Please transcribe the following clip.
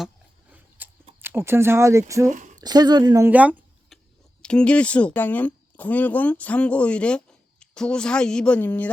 옥천 사과대추 새소리 농장 김길수 장님 010-3951-9942번입니다.